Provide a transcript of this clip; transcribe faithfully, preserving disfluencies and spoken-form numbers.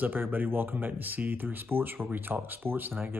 What's up, everybody? Welcome back to C E three Sports, where we talk sports and I give